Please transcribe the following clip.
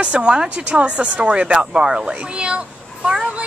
Kristen, why don't you tell us a story about Barley? Well, Barley